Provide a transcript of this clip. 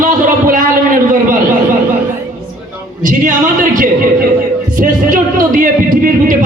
আল্লাহ রাব্বুল আলামিনের দরবারে, যিনি আমাদেরকে শ্রেষ্ঠত্ব দিয়ে পৃথিবীর বুকে।